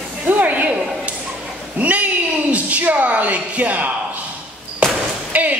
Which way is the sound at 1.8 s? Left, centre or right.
Right.